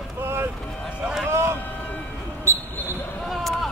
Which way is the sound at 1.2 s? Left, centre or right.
Right.